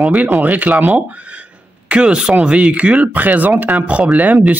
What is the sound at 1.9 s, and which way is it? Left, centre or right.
Speech, centre.